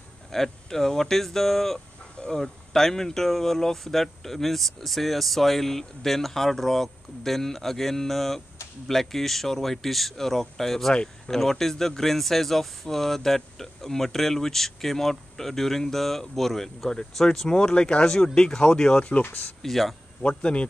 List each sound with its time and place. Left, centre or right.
0.3 s speech: centre
19.6 s speech: centre
20.2 s a man's voice: left